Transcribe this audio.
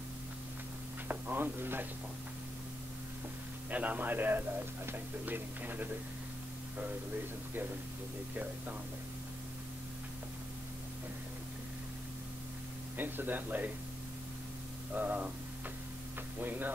On to the next point. And I might add, I think the leading candidate, for the reasons given, would be Kerry Thornley. Incidentally, we know.